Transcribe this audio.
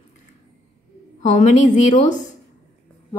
How many zeros?